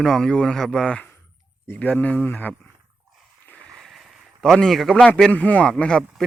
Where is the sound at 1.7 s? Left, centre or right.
Left.